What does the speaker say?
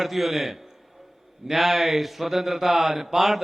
ભારતીયોને ન્યાય, સ્વતંત્રતા અને પારદર્શિતા.